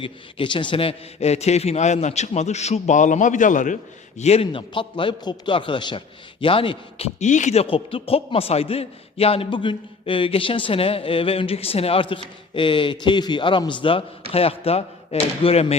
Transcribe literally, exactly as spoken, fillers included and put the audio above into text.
Geçen sene e, Tevfik'in ayağından çıkmadı. Şu bağlama vidaları yerinden patlayıp koptu arkadaşlar. Yani iyi ki de koptu. Kopmasaydı yani bugün e, geçen sene e, ve önceki sene artık e, Tevfik'i aramızda kayakta e, göremeyeceğiz.